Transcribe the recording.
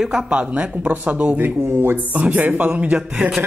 Capado, né? Com processador. Vem com 855. Eu já ia falando MediaTek.